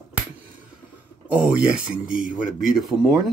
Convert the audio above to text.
Oh, yes, indeed. What a beautiful morning.